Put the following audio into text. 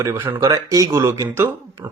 পরিবেশন করা, এইগুলো কিন্তু।